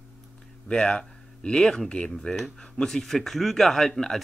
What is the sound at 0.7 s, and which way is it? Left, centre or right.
Speech, centre.